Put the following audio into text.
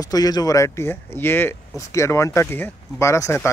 दोस्तों ये जो वैरायटी है ये उसकी एडवांटा की है 1247।